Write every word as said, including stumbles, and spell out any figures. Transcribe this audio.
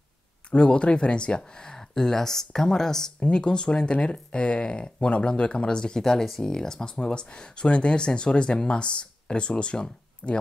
Luego, otra diferencia. Las cámaras Nikon suelen tener, eh, bueno, hablando de cámaras digitales y las más nuevas, suelen tener sensores de más resolución.